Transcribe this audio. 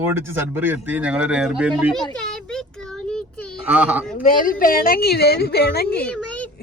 ഓടിച്ച് സഡ്ബറി എത്തി. ഞങ്ങളൊരു Airbnb. Baby പിണങ്ങി, ബേബി പിണങ്ങി.